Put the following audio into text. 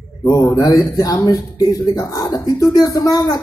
Oh, dari Ciamis ke Istiqlal ada. Itu dia semangat.